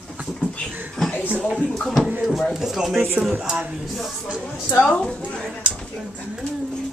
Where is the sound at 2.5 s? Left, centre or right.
Centre.